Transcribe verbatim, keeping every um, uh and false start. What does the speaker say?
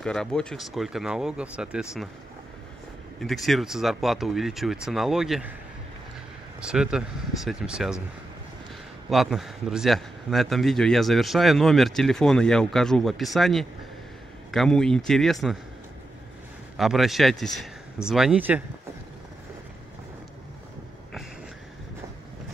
Рабочих, сколько налогов, соответственно, индексируется зарплата, увеличиваются налоги. Все это с этим связано. Ладно, друзья, на этом видео я завершаю. Номер телефона я укажу в описании. Кому интересно, обращайтесь, звоните.